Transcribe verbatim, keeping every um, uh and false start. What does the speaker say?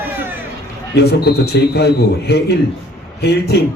여섯 코트 제이파이브 해일 해일팀.